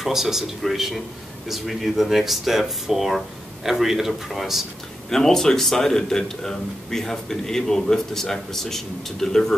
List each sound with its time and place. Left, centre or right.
0.0 s a man's voice: centre